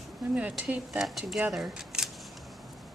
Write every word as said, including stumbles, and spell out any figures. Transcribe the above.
I'm gonna tape that together.